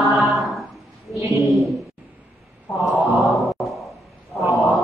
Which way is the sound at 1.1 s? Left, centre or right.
Right.